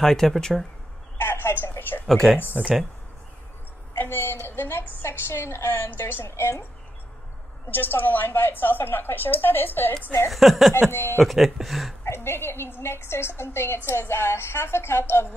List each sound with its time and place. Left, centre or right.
0.0 s speech: centre
1.1 s a sound: left
2.0 s speech: centre
2.6 s speech: centre
3.9 s a woman's voice: left
5.0 s a woman's voice: left
7.7 s a woman's voice: left
10.3 s speech: centre
10.9 s a woman's voice: left
11.2 s speech: centre
12.0 s a woman's voice: left